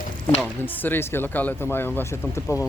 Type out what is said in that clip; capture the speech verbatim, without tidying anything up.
No, więc syryjskie lokale to mają właśnie tą typową.